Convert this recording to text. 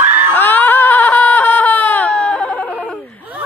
Oh!